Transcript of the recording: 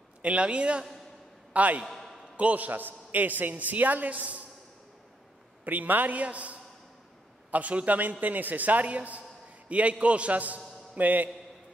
En la vida hay cosas esenciales, primarias, absolutamente necesarias, y hay cosas